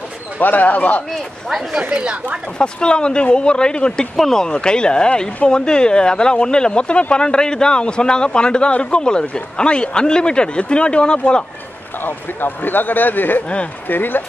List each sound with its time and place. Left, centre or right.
0.4 s speech: left
1.8 s speech: centre
2.6 s speech: centre
12.0 s speech: left